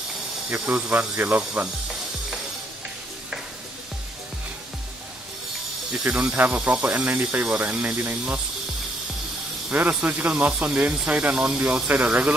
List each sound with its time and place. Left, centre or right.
0.5 s speech: right
6.1 s speech: right
7.4 s speech: right
7.8 s speech: right
9.7 s speech: right
10.3 s speech: right